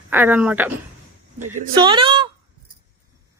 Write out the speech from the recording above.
అదనమాట. సోను.